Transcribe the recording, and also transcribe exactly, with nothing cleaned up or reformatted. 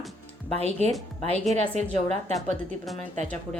बाहीघेर बाहीघेर असेल जेवढा त्या पद्धतीप्रमाणे त्याच्या पुढे.